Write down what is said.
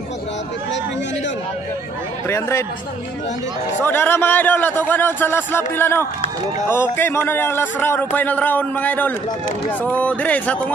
300. So dara mga idol, ato kanon sa last lap nila no. Okay, mao na ang last round o final round mga idol. So dire sa.